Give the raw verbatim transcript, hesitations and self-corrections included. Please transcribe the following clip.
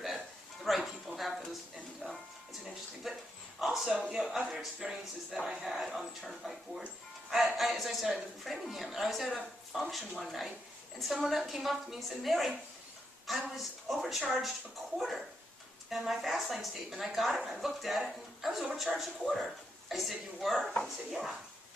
That the right people have those, and um, it's an interesting. But also, you know, other experiences that I had on the Turnpike Board, I, I, as I said, I live in Framingham, and I was at a function one night, and someone came up to me and said, "Mary, I was overcharged a quarter on my Fastlane statement. I got it, and I looked at it, and I was overcharged a quarter." I said, "You were?" He said, "Yeah."